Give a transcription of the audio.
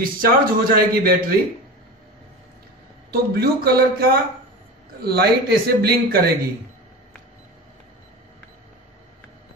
Discharge हो जाएगी battery तो ब्लू कलर का लाइट ऐसे ब्लिंक करेगी।